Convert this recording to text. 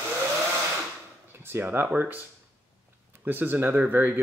You can see how that works. This is another very